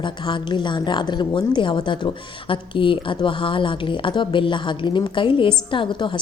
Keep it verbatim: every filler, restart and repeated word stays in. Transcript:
ಆಗಲಿಲ್ಲ ಅಂದರೆ ಅದರಲ್ಲಿ ಒಂದು ಯಾವುದಾದ್ರೂ ಅಕ್ಕಿ ಅಥವಾ ಹಾಲಾಗಲಿ ಅಥವಾ ಬೆಲ್ಲ ಆಗಲಿ, ನಿಮ್ಮ ಕೈಲಿ ಎಷ್ಟಾಗುತ್ತೋ.